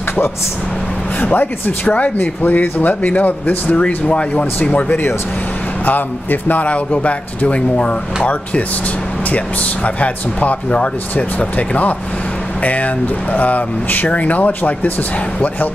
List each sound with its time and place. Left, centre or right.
1.2 s speech: left
3.6 s a man's voice: left
5.9 s a man's voice: left
9.9 s a man's voice: left